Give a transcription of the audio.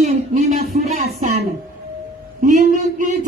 Nina furaha sana.